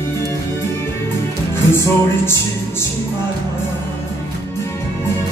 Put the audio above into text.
큰 소리 치지 마라.